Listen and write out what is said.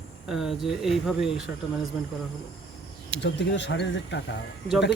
যে এইভাবে এই সারটা ম্যানেজমেন্ট করা হলো। জব্দকৃত সারের যে টাকা জব্দ।